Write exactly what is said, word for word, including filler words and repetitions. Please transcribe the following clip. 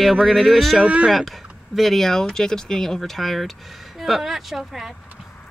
We're gonna do a show prep video. Jacob's getting overtired. but No, not show prep.